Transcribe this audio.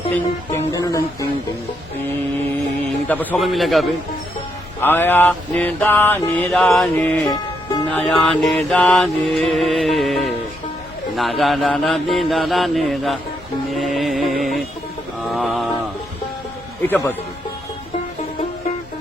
টিং টিং টিং টিং টিং টিং। তারপর সবাই মিলে গাবে আয়া নে দা নে রা নে নায়া নে দা নে না দা দা দা নে দা দা নে দা নে আ। এটা বাজবে।